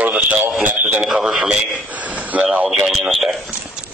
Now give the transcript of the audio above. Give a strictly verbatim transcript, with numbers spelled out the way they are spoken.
Go to the south. Next is going to cover for me, and then I'll join you in the stack.